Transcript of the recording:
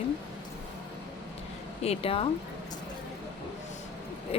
এটা।